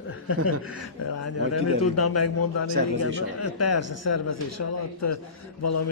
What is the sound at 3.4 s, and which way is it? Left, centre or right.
A man's voice, left.